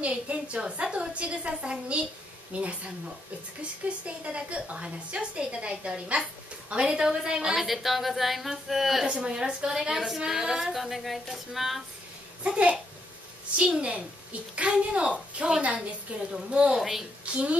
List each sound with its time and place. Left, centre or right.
0.0 s a woman's voice: right
4.0 s a woman's voice: right
7.6 s a woman's voice: centre
9.0 s a woman's voice: centre
12.4 s a woman's voice: right
16.7 s a woman's voice: centre
17.2 s a woman's voice: right